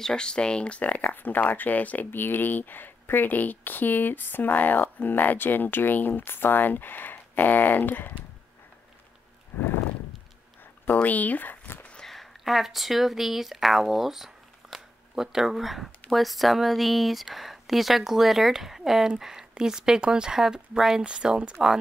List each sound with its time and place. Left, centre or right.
0.0 s speech: centre; by 2.0 s left
2.0 s speech: left
9.5 s horse: left
11.0 s speech: left
12.0 s speech: centre